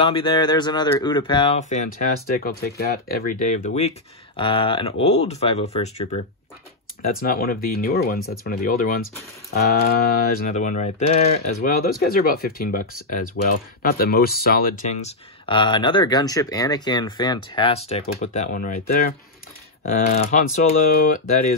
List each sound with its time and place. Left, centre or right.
0.0 s speech: centre